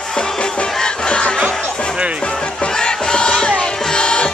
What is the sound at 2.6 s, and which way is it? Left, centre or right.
Music, left.